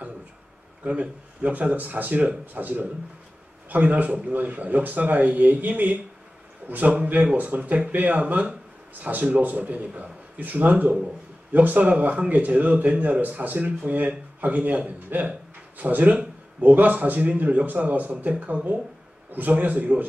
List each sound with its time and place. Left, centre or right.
0.8 s speech: right